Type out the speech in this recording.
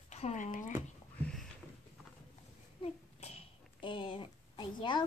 Aww. Okay, and a yellow.